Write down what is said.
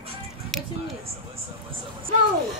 What you need? No.